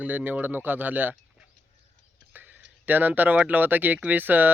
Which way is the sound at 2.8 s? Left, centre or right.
Right.